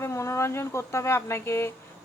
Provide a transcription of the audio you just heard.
মনোরঞ্জন করতে হবে আপনাকে।